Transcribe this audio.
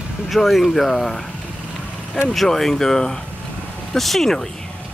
Enjoying the scenery.